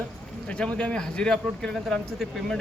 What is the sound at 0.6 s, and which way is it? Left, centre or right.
A man's voice, centre.